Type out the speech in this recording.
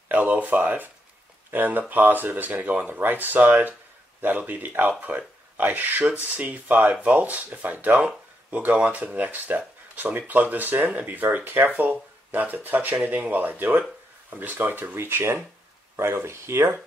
LO5, and the positive is going to go on the right side. That'll be the output. I should see 5 volts. If I don't, we'll go on to the next step. So let me plug this in and be very careful not to touch anything while I do it. I'm just going to reach in right over here.